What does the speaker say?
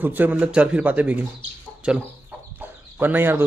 खुद से मतलब चल फिर पाते भी नहीं। चलो पर नहीं यार।